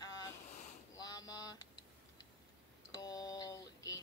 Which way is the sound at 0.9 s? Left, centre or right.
Centre.